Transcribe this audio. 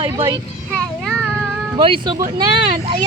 Boy, boy. Hello. Boy, subo na. Ayan.